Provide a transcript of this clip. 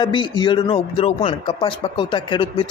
ગુલાબી ઈયળનો ઉપદ્રવ પણ કપાસ પકવતા ખેડૂત મિત્રો.